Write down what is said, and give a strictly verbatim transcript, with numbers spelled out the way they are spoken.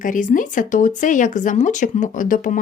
Різниця, то оце як замочок допомагає.